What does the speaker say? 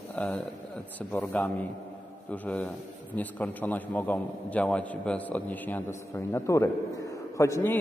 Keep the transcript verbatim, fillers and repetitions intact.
cyborgami, którzy w nieskończoność mogą działać bez odniesienia do swojej natury. Choć nie